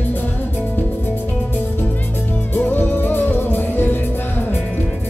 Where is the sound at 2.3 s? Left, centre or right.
Left.